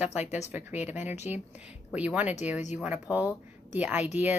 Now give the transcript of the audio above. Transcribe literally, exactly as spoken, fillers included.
Stuff like this for creative energy. What you wanna do is you wanna pull the ideas.